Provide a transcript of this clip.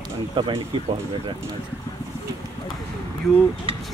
अनि तपाईँले के पहल गरिराख्नु भएको छ? यो।